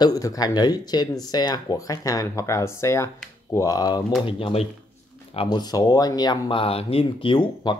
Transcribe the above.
Tự thực hành lấy trên xe của khách hàng hoặc là xe của mô hình nhà mình. Một số anh em mà nghiên cứu hoặc.